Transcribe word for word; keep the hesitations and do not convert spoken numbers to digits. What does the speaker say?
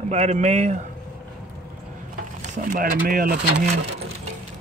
Somebody mail. Somebody mail up in here.